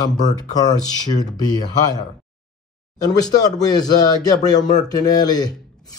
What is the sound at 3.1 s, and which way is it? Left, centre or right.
Speech, centre.